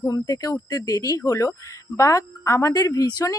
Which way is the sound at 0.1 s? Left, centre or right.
Left.